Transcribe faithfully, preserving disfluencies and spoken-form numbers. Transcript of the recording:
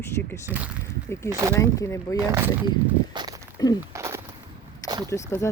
Кущики ще, які живенькі, не бояться. І хочу сказати,